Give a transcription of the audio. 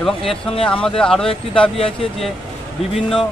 এবং এর সঙ্গে আমাদের আরও একটি দাবি আছে যে বিভিন্ন